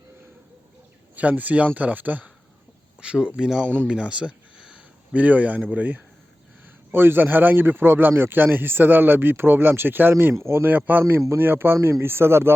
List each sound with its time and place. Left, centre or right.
1.1 s speech: right
3.0 s speech: centre
6.9 s speech: right
10.3 s speech: right
10.7 s speech: right